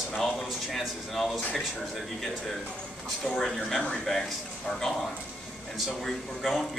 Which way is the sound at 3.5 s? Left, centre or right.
Centre.